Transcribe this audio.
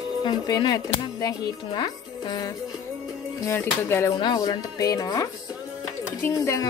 ඔන්න පේනවා එතනත් දැන් හීට් වුණා. මේ ටික ගැලවුණා. ඔයගොල්ලන්ට පේනවා. ඉතින් දැන්.